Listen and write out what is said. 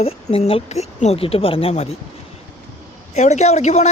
നിങ്ങൾക്ക് നോക്കിയിട്ട് പറഞ്ഞാൽ മതി. എവിടേക്കാണ് പോണേ?